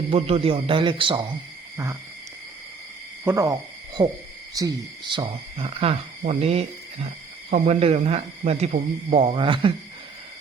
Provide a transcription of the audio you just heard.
บนตัวเดียวได้เลข2นะฮะ ผลออก642นะอ่ะวันนี้นะก็เหมือนเดิมนะฮะเหมือนที่ผมบอกนะ